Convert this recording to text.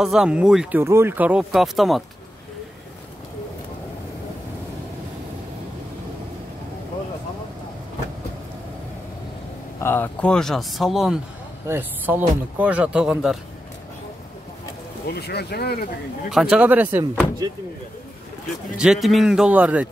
Таза, мультируль, коробка автомат. Кожа салон, салону кожа, туугандар. Канчага бересиң? 7000 доллар дейт.